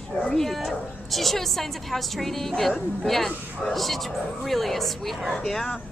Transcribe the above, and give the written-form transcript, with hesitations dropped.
Yeah. She shows signs of house training, and yeah, she's really a sweetheart. Yeah.